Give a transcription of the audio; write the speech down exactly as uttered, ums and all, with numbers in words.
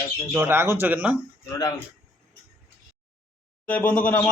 দুটোটা আগুন চোখের না? দুটোটা আগুন। তাই বন্ধুগণ আমার।